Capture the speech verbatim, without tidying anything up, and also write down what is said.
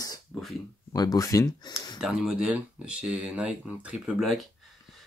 Bofin. Ouais, Bofin. Dernier modèle de chez Nike, donc triple black.